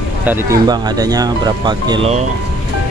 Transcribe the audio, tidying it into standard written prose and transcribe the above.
Kita ditimbang adanya berapa kilo.